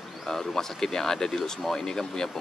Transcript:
Rumah sakit yang ada di Lhokseumawe ini kan punya